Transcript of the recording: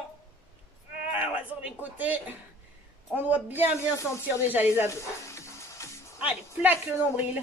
Ah, on va sur les côtés. On doit bien bien sentir déjà les abdos. Allez, plaque le nombril.